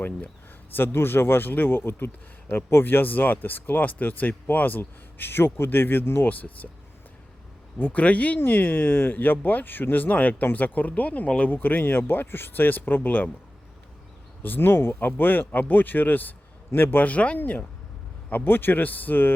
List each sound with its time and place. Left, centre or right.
0.7 s speech: left
6.2 s speech: left
7.9 s speech: left
8.4 s speech: left
14.4 s speech: left
17.1 s speech: left